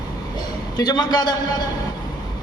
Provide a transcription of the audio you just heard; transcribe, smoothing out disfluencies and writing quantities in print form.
నిజమా కాదా?